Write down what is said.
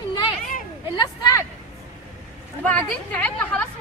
الناس تعبت، وبعدين تعبنا خلاص.